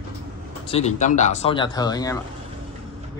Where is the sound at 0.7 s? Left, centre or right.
Centre.